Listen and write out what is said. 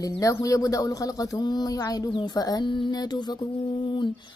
الله يبدأ الخلق ثم يعيده فأنى تؤفكون.